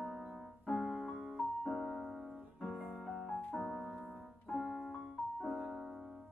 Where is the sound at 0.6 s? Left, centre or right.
Centre.